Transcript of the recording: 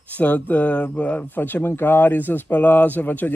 Să face mâncare, să spăla, să face.